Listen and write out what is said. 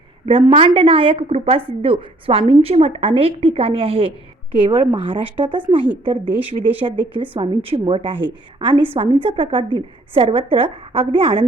ब्रह्मांड नायक कृपासिंधू स्वामींचे मठ अनेक ठिकाणी आहे. केवळ महाराष्ट्रातच नाही तर देश विदेशात देखील स्वामींचे मठ आहे आणि स्वामींचा प्रकट दिन सर्वत्र अगदी आनंद.